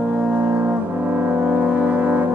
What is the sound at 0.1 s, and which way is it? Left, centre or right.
Brass instrument, right.